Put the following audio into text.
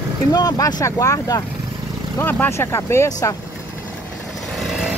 E não abaixa a guarda, não abaixa a cabeça.